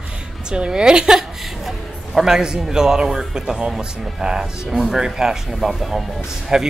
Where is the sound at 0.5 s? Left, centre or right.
Centre.